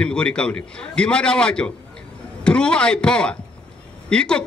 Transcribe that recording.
Migori County. Gima dawacho through IPOA iko.